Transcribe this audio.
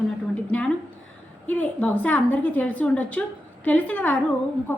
ఉన్నటువంటి జ్ఞానం. ఇది బహుశా అందరికీ తెలిసి ఉండొచ్చు. తెలిసిన వారు ఇంకొక.